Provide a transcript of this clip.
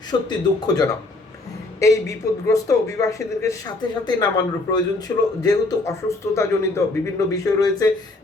সত্যি দুঃখজনক। এই বিপদগ্রস্ত অভিবাসীদেরকে সাথে সাথে নামানোর প্রয়োজন ছিল, যেহেতু অসুস্থতাজনিত বিভিন্ন বিষয় রয়েছে।